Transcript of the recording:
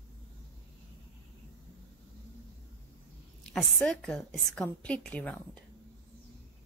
A circle is completely round.